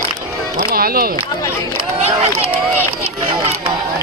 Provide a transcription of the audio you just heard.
મામા, હાલો.